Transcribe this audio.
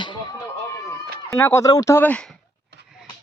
না, কতটা উঠতে হবে?